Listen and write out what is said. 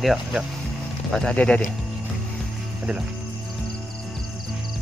Dia, dia. Ada, ada, ada, ada. Ada lah.